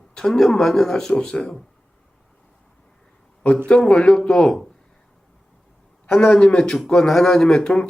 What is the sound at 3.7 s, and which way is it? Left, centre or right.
Speech, centre.